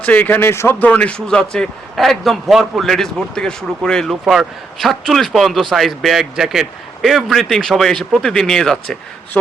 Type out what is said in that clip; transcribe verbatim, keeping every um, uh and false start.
এখানে সব ধরনের শুজ আছে, একদম ভরপুর। লেডিস বুট থেকে শুরু করে লোফার সাতচল্লিশ পর্যন্ত size, bag, jacket, everything সবাই এসে প্রতিদিন নিয়ে যাচ্ছে। সো।